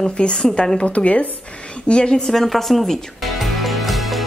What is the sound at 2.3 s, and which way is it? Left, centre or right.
Speech, centre.